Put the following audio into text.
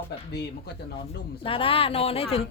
แบบดีมันก็จะนอนนุ่มสบาย ดาด้านอนให้ถึง